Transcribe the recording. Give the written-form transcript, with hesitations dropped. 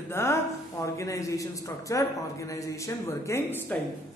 The organization structure, organization working style.